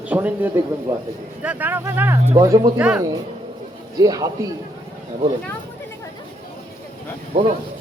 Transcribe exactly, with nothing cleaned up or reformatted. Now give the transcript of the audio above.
শোনেন, দেখবেন গোয়া থেকে। গজমতি মানে যে হাতি, হ্যাঁ বলুন বলুন।